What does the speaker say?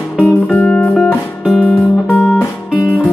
(no speech)